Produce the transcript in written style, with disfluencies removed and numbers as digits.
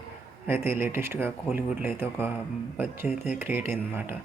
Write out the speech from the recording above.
అయితే లేటెస్ట్గా కోలీవుడ్లో అయితే ఒక బజ్ అయితే క్రియేట్ అయిందన్నమాట.